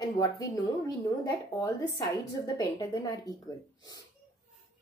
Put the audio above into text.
And what we know that all the sides of the pentagon are equal.